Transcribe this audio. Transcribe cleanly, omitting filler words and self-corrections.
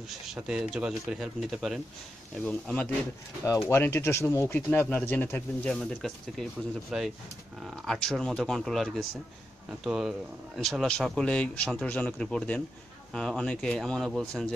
সাথে যোগাযোগ করে হেল্প নিতে পারেন। এবং আমাদের ওয়ারেন্টিটা শুধু মৌখিক না, আপনারা জেনে থাকবেন যে আমাদের কাছ থেকে এ পর্যন্ত প্রায় 800-র মতো কন্ট্রোলার গেছে। তো ইনশাল্লাহ সকলেই সন্তোষজনক রিপোর্ট দেন। অনেকে এমনও বলছেন যে।